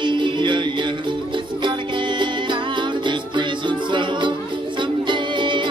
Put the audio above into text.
Yeah, yeah. Just gotta get out of this prison cell. Someday.